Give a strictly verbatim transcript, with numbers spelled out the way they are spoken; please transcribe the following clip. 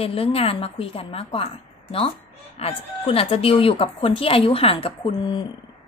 เรื่องงานมาคุยกันมากกว่าเนาะอาจคุณอาจจะดิวอยู่กับคนที่อายุห่างกับคุณ